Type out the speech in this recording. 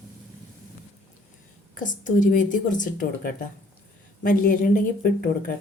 കസ്തൂരി മേത്തി കുറച്ചിട്ട് കൊടുക്കാം കേട്ടോ. മല്ലിയില ഉണ്ടെങ്കിൽ ഇപ്പം ഇട്ട് കൊടുക്കാം.